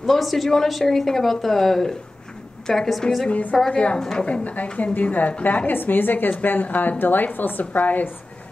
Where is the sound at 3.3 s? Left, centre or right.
Left.